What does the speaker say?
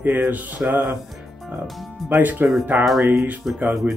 Is basically retirees, because we